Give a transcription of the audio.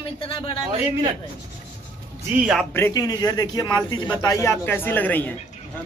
इतना बड़ा और एक मिनट जी, आप ब्रेकिंग न्यूज है, देखिए मालती जी बताइए आप कैसी लग रही हैं?